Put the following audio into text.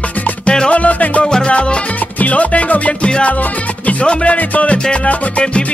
Pero lo tengo guardado y lo tengo bien cuidado, mi sombrerito de tela, porque en mi